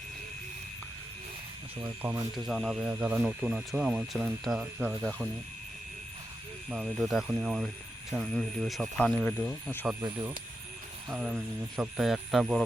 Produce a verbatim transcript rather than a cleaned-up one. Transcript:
সবাই কমেন্টে জানাবে। আর যারা নতুন আছো, আমার চ্যানেলটা যারা দেখোনি বা ভিডিও দেখোনি, আমার চ্যানেলের ভিডিও সব funny video, short video. আর আমি সপ্তাহে একটা বড়।